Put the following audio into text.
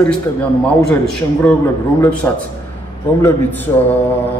მაუზერისტები, ანუ მაუზერის შემგროვებლები, რომლებიც.